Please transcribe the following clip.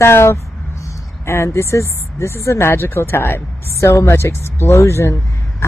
South. And this is a magical time. So much explosion.